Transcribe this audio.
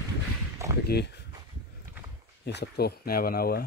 क्योंकि ये सब तो नया बना हुआ है।